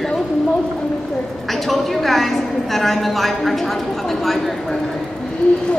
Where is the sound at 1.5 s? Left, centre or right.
Centre.